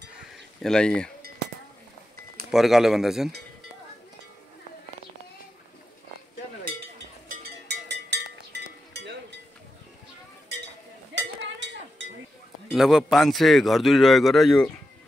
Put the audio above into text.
यसलाई पर्कालो भन्दछन्। लगभग 500 घरधुरी रहेको र यो।